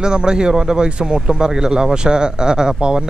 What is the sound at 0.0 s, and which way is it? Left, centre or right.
Speech, centre.